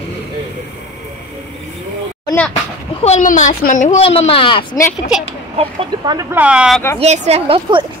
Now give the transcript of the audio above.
No, hold my mask, mommy. Hold my mask. Me have to take. Come put it on the vlog. Yes, we have to put.